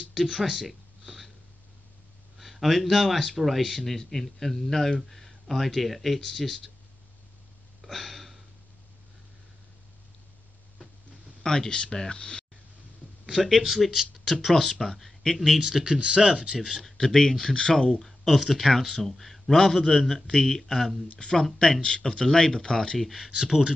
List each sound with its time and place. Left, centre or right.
0.1 s a sound: centre
2.3 s speech: centre
7.8 s a sound: centre
11.4 s speech: centre
13.2 s speech: centre
15.8 s speech: right
16.8 s speech: centre
19.5 s speech: centre
22.9 s speech: centre
23.2 s speech: centre